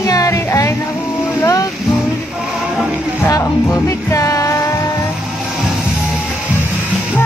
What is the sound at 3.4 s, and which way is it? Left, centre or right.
Music, left.